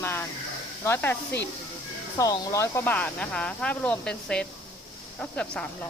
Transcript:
มาณ 180 200 กว่าบาทนะคะ ถ้ารวมเป็นเซ็ต ก็เกือบ